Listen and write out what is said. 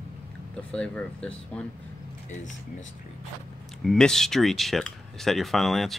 The flavor of this one is mystery chip. Mystery chip. Is that your final answer?